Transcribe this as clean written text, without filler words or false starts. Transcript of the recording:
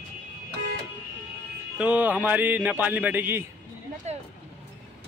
तो हमारी नेपाली बैठेगी।